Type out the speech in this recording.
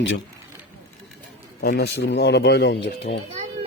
Anlaşıldı, bunu arabayla oynayacak, tamam.